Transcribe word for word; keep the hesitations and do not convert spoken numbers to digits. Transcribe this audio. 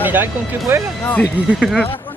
Mirá con qué juega. No. Sí.